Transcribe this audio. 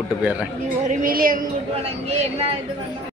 கூப்பிட்டு போயிடுறேன். நீ 1 மில்லியன் கூட்டு போனா இங்கே என்ன இது பண்ண?